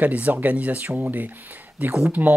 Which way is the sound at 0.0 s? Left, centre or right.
Right.